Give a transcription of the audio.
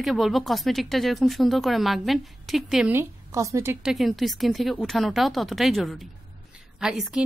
বলবো কসমেটিকটা যেরকম সুন্দর করে মাখবেন, ঠিক তেমনি কসমেটিকটা কিন্তু স্কিন থেকে উঠানোটাও ততটাই জরুরি। আর স্কিন।